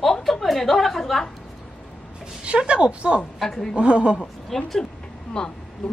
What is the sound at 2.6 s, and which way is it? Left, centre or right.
Speech, right.